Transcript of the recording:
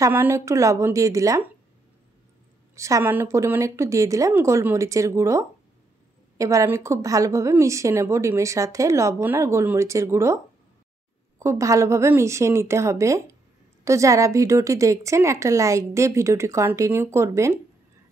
সামান্য একটু লবণ দিয়ে দিলাম, সামান্য পরিমাণে একটু দিয়ে দিলাম গোলমরিচের গুঁড়ো। এবার আমি খুব ভালোভাবে মিশিয়ে নেব ডিমের সাথে লবণ আর গোলমরিচের গুঁড়ো। খুব ভালোভাবে মিশিয়ে নিতে হবে। তো যারা ভিডিওটি দেখছেন একটা লাইক দিয়ে ভিডিওটি কন্টিনিউ করবেন।